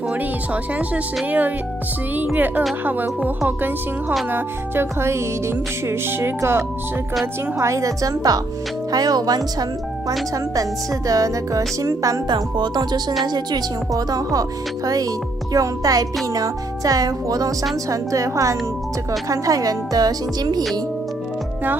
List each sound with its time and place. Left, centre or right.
0.7 s speech: centre
4.3 s music: right
7.5 s speech: right
12.5 s speech: right
15.5 s speech: right